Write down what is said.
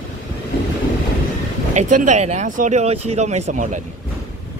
哎，真的，人家说667都没什么人。